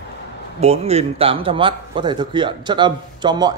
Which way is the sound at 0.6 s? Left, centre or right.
Right.